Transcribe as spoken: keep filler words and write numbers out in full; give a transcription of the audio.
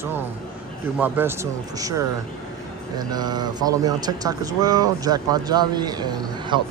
To 'em. Do my best to them for sure. And uh, follow me on TikTok as well, Jackpot Javi, and help.